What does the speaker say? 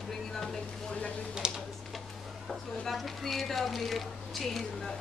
Bringing up like more electric vehicles. So that would create a major change in the